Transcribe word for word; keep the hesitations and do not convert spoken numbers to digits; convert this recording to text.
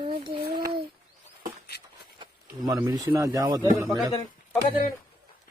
మనం పిలిచిన జావద్దు.